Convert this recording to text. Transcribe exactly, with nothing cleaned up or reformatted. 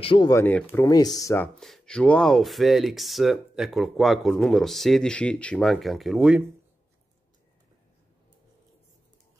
Giovane promessa Joao Felix, eccolo qua col numero sedici, ci manca anche lui.